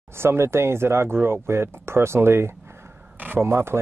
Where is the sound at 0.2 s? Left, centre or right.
Right.